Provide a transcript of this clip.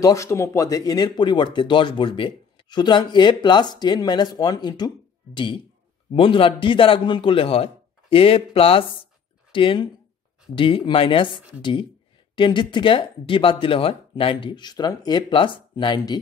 10তম পদে এন এর পরিবর্তে 10 বসবে, সুতরাং a plus 10 minus 1 into d। বন্ধুরা, ডি দ্বারা গুণন করলে হয় a plus 10d minus d, 10 ডির থেকে ডি বাদ দিলে হয় 9d, সুতরাং এ প্লাস 9d।